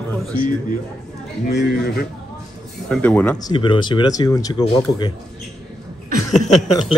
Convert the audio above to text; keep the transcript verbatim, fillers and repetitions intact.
Sí, tío. Muy, no sé. Gente buena. Sí, pero si hubiera sido un chico guapo, ¿qué?